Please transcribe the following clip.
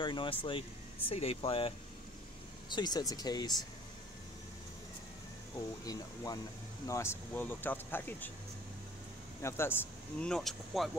Very nicely. CD player, two sets of keys, all in one nice, well looked after package. Now if that's not quite what